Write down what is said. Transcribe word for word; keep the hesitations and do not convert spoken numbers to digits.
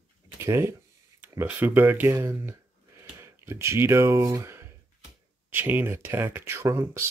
Okay, Mafuba again. Vegito. Chain Attack Trunks.